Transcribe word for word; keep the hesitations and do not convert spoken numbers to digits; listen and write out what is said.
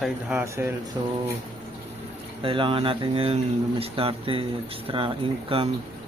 Side hustle. So kailangan natin ngayon dumiskarte, extra income.